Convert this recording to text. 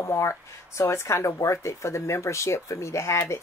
Walmart, so it's kind of worth it for the membership for me to have it.